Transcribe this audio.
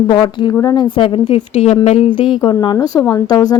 Bottle కూడా నేను 750 mlది కొన్నాను. సో 1000.